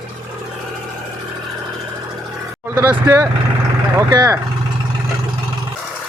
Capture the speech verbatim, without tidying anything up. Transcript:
All the best. Okay.